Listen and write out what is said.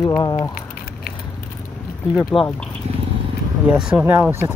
Do your vlog. Yeah, so now is the